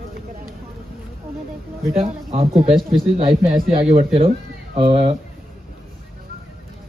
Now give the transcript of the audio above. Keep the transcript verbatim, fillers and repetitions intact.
बेटा, आपको best wishes, life में ऐसे आगे बढ़ते रहो। अ,